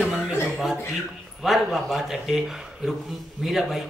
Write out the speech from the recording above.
मन में जो बात थी, वा बात अठे मीराबाई।